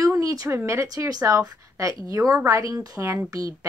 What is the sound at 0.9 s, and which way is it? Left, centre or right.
A woman's voice, right.